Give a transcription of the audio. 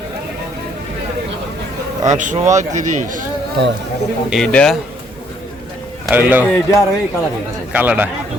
135। এইটা আর হলো কালাটা।